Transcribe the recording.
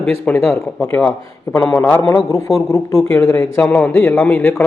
Base பண்ணி தான் இருக்கும். ஓகேவா? இப்போ நம்ம நார்மலாக குரூப் 4 குரூப் 2க்கு எழுதுகிற எக்ஸாம்லாம் வந்து எல்லாமே இலக்கணம்.